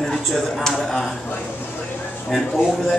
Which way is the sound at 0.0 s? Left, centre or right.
Centre.